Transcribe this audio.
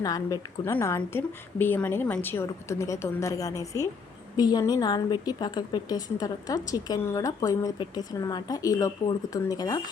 నానబెట్టుకున్న. నానితే బియ్యం అనేది మంచిగా ఉడుకుతుంది కదా తొందరగా అనేసి. బియ్యాన్ని నానబెట్టి పక్కకు పెట్టేసిన తర్వాత చికెన్ కూడా పొయ్యి మీద పెట్టేసాను అనమాట. ఈలోపు ఉడుకుతుంది కదా.